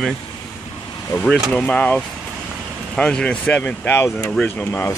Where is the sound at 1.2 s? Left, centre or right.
Centre.